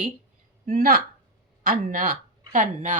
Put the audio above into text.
ನ, ಅನ್ನ, ಕನ್ನ.